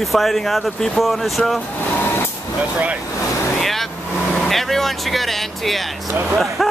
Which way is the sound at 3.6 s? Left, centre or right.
Centre.